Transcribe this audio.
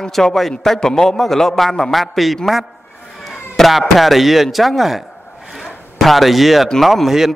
ជាប់អីបន្តិចប្រមូលមកក៏លោកបានមួយម៉ាត់ពីរម៉ាត់ប្រាប់ភរិយាអញ្ចឹងភរិយាណំហ៊ាន។